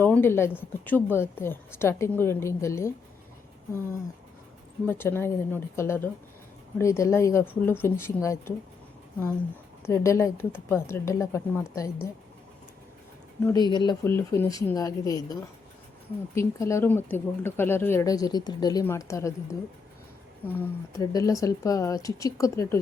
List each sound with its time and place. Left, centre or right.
0.0 s speech: centre
4.9 s speech: centre
9.8 s speech: centre
13.4 s speech: centre